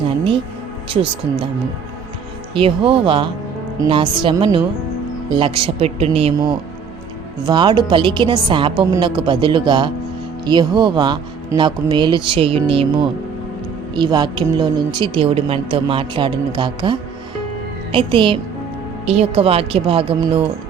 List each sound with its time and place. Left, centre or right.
2.6 s a woman's voice: right
7.4 s a woman's voice: centre